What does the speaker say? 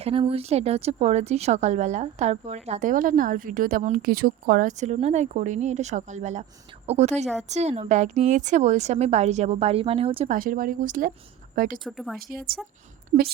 এখানে বুঝলে এটা হচ্ছে পরের দিন সকালবেলা। তারপর রাতের বেলা না আর ভিডিও তেমন কিছু করার ছিল না, তাই করিনি। এটা সকালবেলা। ও কোথায় যাচ্ছে যেন, ব্যাগ নিয়েছে, বলছে আমি বাড়ি যাব। বাড়ি মানে হচ্ছে পাশের বাড়ি বুঝলে, বাড়িটা ছোট্ট মাসি আছে, বেশ।